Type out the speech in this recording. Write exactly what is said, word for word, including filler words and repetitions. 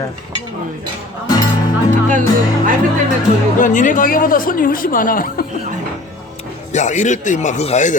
아까 그 마이크 때문에 저기. 야, 니네 가게보다 손님이 훨씬 많아. 야, 이럴 때 임마 그거 가야 돼.